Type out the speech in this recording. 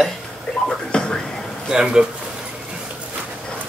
Weapons free. Yeah, I'm good.